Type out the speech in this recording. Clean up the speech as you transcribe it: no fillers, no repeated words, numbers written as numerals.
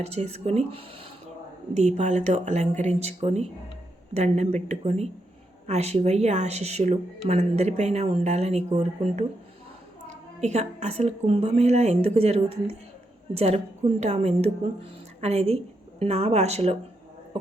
చేసుకొని దీపాలతో అలంకరించుకొని దండం పెట్టుకొని ఆ శివయ్య ఆశీస్సులు మనందరిపైన ఉండాలని కోరుకుంటూ, ఇక అసలు కుంభమేళా ఎందుకు జరుగుతుంది, జరుపుకుంటాం ఎందుకు అనేది నా భాషలో.